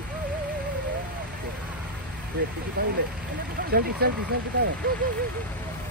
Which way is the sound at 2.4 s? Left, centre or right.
Right.